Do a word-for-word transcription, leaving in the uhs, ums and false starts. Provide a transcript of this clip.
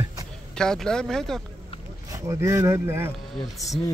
تاع هاد العام هذا؟ وديال هاد العام. ديال السنين.